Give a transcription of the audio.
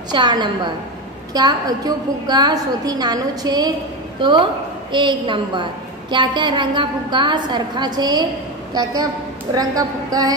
4 number. કયો ફુગ્ગા સૌથી નાનો છે? તો 1 નંબર. કયા કયા રંગના ફુગ્ગા સરખા છે? કયા કયા રંગ का फुग्गा है?